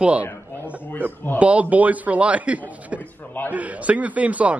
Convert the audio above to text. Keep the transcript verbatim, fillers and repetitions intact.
Club. Yeah, Bald Boys Club. Bald Boys for Life. Bald Boys for Life. Sing the theme song.